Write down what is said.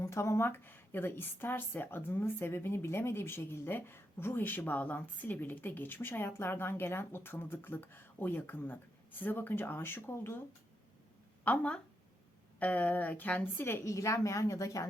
Unutamamak ya da isterse adını sebebini bilemediği bir şekilde ruh eşi bağlantısıyla birlikte geçmiş hayatlardan gelen o tanıdıklık, o yakınlık. Size bakınca aşık olduğu ama kendisiyle ilgilenmeyen ya da